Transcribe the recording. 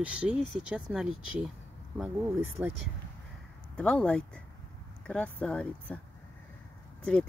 Большие сейчас в наличии. Могу выслать. Твайлайт. Красавица. Цвет.